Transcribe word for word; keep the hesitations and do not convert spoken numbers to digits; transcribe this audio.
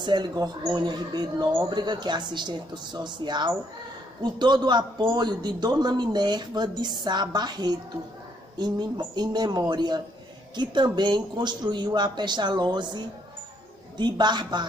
Célia Gorgônia Ribeiro Nóbrega, que é assistente social, com todo o apoio de Dona Minerva de Sá Barreto, em, em memória, que também construiu a Pestalozzi de Barbacha.